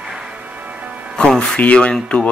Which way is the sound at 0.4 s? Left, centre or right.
Right.